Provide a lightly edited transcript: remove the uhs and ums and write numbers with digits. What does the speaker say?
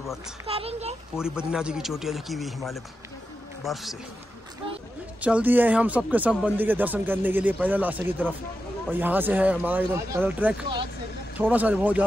बात पूरी बद्रीनाथ जी की चोटियाँ ढकी हुई हिमालय बर्फ से। चल दिए हैं हम सबके सब मंदिर के दर्शन करने के लिए पैदल रास्ते की तरफ। और यहाँ से है हमारा एकदम पैदल ट्रैक, थोड़ा सा बहुत ज़्यादा।